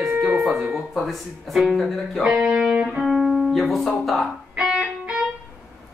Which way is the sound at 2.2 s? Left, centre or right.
Centre.